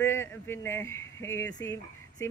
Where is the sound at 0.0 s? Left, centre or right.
Centre.